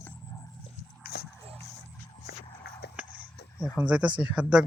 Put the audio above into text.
এখন যাইতাছি।